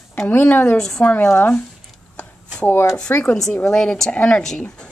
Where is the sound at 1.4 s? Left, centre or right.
Left.